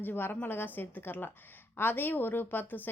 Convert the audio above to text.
வரமிளகா சேர்த்துக்கரலாம். அதையும் ஒரு 10.